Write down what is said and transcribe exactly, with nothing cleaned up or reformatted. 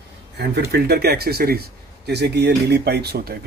And फिर filter के accessories, जैसे कि ये लिली पाइप्स होता है।